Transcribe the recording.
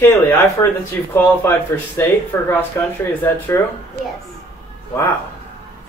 Kaylee, I've heard that you've qualified for state for cross country. Is that true? Yes. Wow.